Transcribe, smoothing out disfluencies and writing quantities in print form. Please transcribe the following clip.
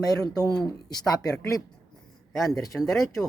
Mayroon tong stopper clip. Ayan, diretsyon diretso.